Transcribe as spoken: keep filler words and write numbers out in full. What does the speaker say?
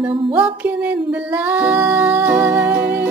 I'm walking in the light.